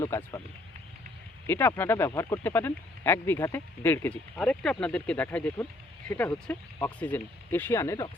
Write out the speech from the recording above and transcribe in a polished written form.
কাজ পাবেন। এটা আপনারা ব্যবহার করতে পারেন এক বিঘাতে 1.5 কেজি। আরেকটা আপনাদেরকে দেখাই দেখুন, সেটা হচ্ছে অক্সিজেন, এশিয়ানের।